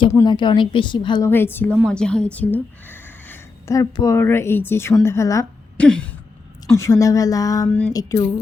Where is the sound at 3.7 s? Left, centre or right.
Centre.